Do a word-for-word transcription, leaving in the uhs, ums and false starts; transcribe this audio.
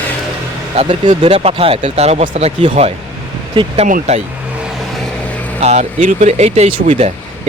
তাদেরকে যদি ধরে পাঠায় তাহলে তার অবস্থাটা কি হয়, ঠিক তেমনটাই। আর ইউরোপের এইটাই সুবিধা।